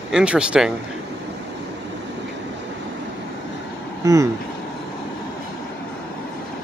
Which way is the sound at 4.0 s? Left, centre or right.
Centre.